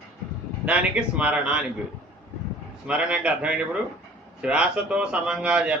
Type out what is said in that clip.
దానికి స్మరణ అని పేరు. స్మరణ అంటే అర్థం ఏంటి ఇప్పుడు? శ్వాసతో సమంగా.